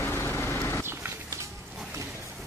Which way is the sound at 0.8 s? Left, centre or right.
Right.